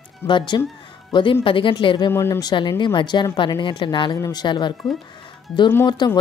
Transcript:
వర్జం ఉదయం 10:23 నుండి మధ్యాహ్నం 12:04 వరకు. దుర్ముహూర్తం.